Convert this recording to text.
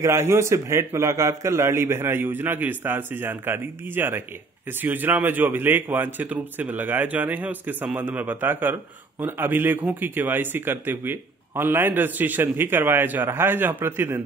ग्राहियों से भेंट मुलाकात कर लाडली बहना योजना की विस्तार से जानकारी दी जा रही है। इस योजना में जो अभिलेख वांछित रूप से लगाए जाने हैं उसके संबंध में बताकर उन अभिलेखों की केवाईसी करते हुए ऑनलाइन रजिस्ट्रेशन भी करवाया जा रहा है, जहां प्रतिदिन।